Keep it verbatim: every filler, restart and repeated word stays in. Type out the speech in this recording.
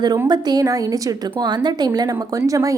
அது ரொம்ப தேனாக இனிச்சிட்ருக்கும். அந்த டைமில் நம்ம கொஞ்சமாக